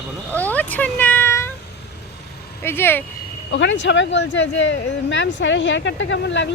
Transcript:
ও ছোনা, এই যে ওখানে সবাই বলছে যে ম্যাম স্যারের হেয়ার কাটটা কেমন লাগলো।